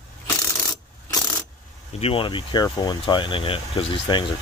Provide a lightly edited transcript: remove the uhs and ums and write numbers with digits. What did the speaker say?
You do want to be careful when tightening it because these things are